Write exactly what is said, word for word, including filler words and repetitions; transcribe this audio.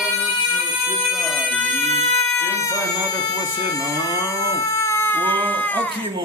Meu senhor, você cair. Ele não faz nada com você, não. Ô, aqui, mamãe.